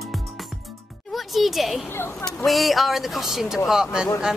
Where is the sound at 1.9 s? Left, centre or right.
Left.